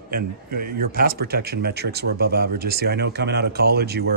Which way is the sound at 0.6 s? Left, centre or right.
Right.